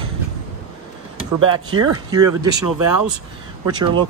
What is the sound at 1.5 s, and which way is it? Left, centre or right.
Speech, centre.